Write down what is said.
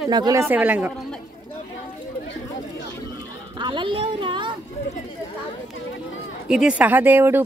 నకుల శివలింగం. ఇది సహదేవుడు.